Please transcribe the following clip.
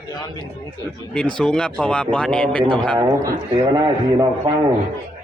บินสูงครับเพราะว่าบ่ทันเห็นเป็นตัวครับ เสวนาพี่น้องฟัง